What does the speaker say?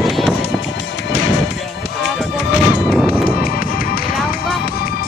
आपको मिलाऊंगा।